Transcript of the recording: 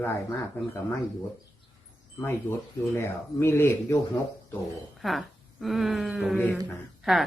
ร้ายมากเพิ่นก็ไม่หยุด ไม่หยุดอยู่แล้ว มีเลขอยู่หกตัว ค่ะ ตัวเลขนะ ค่ะ